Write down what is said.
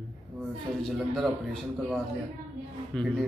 فیر جلندھر آپریشن کروا لیا۔ کڈنی۔